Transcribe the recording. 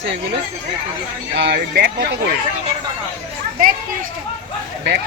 এগুলো। আর ব্যাগ কত করে? ব্যাগ 30 টাকা। ব্যাগ।